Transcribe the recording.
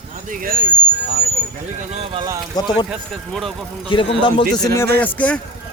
কত কিরকম দাম বলতেছে মিয়া ভাই আজকে?